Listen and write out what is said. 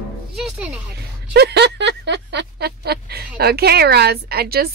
Just in a head watch. Okay, Roz, I just